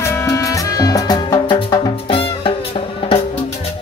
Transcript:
(no speech)